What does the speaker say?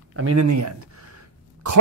I mean, in the end.